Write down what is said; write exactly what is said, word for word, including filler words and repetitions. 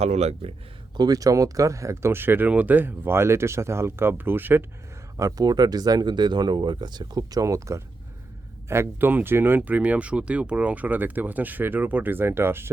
ভালো লাগবে। খুবই চমৎকার, একদম শেডের মধ্যে ভায়োলেটের সাথে হালকা ব্লু শেড, আর পুরোটা ডিজাইন কিন্তু এই ধরনের ওয়ার্ক আছে, খুব চমৎকার, একদম জেনুইন প্রিমিয়াম সুতি। উপরের অংশটা দেখতে পাচ্ছেন, শেডের উপর ডিজাইনটা আসছে।